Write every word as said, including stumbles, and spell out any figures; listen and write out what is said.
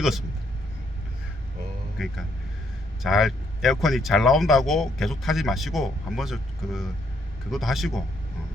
식었습니다. 어. 그러니까 잘 에어컨이 잘 나온다고 계속 타지 마시고 한 번씩 그 그것도 하시고. 어.